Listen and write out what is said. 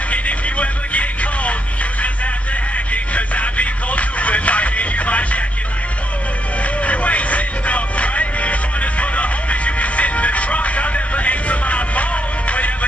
And if you ever get cold, you just have to hack it, 'cause I'd be cold too if I gave you my jacket. Like, whoa, you ain't sitting up front. Front is for the homies, you can sit in the trunk. I'll never answer my phone. Whenever.